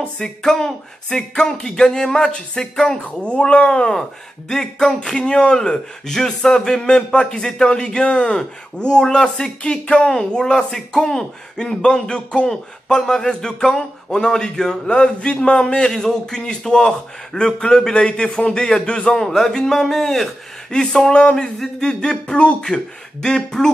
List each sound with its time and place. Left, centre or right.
0.2 s speech: centre
3.2 s speech: left
3.7 s a man's voice: centre
9.6 s a man's voice: left
19.1 s speech: centre
20.7 s a man's voice: centre
21.5 s a man's voice: centre